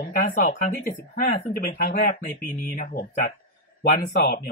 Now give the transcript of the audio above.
การสอบครั้งที่ 75 ซึ่งจะเป็นครั้งแรกในปีนี้นะครับผมจัดวันสอบเนี่ย